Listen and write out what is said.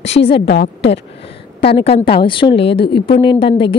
She's a doctor, తనకంత అవసరం లేదు. ఇప్పుడు నేను తన దగ్గర.